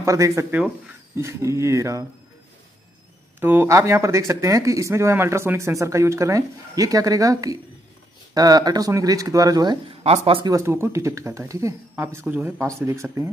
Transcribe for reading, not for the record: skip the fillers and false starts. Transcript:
पर देख सकते हो ये रहा। तो आप यहाँ पर देख सकते हैं कि इसमें जो है हम अल्ट्रासोनिक सेंसर का यूज कर रहे हैं। ये क्या करेगा कि अल्ट्रासोनिक रेज के द्वारा जो है आसपास की वस्तुओं को डिटेक्ट करता है, ठीक है। आप इसको जो है पास से देख सकते हैं।